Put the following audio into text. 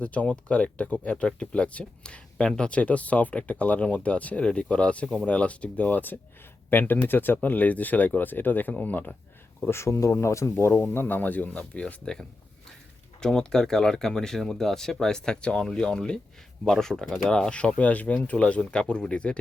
চমৎকার একটা খুব অ্যাট্রাকটিভ লাগছে। প্যান্টটা হচ্ছে এটা সফট একটা কালারের মধ্যে আছে, রেডি করা আছে, কোমরে এলাস্টিক দেওয়া আছে। প্যান্টের নিচে হচ্ছে আপনার লেস দিয়ে সেলাই করা আছে। এটা দেখেন ওড়নাটা কত সুন্দর ওড়না পাচ্ছেন, বড় ওড়না, নামাজি ওড়না ভিউয়ার্স। দেখেন চমৎকার কালার কম্বিনেশনের মধ্যে আছে। প্রাইস থাকছে অনলি 1200 টাকা। যারা শপে আসবেন চলে আসবেন কাপড় বিডিতে।